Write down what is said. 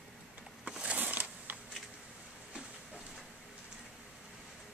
(no speech)